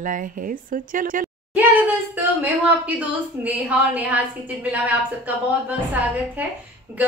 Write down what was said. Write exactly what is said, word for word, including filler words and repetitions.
है। सो चलो चलो। हेलो दोस्तों, मैं हूं आपकी दोस्त नेहा और नेहा किचन विला में आप सबका बहुत बहुत स्वागत है।